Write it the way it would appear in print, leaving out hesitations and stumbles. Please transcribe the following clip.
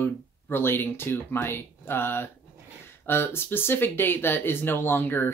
Relating to my a specific date that is no longer